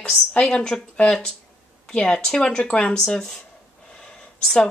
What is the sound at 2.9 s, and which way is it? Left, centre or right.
Speech, centre.